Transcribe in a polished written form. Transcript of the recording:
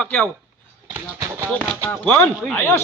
Pacquiao. One. Ayos.